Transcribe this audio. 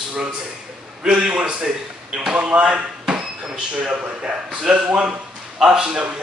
Rotate. Really, you want to stay in one line, coming straight up like that. So that's one option that we have.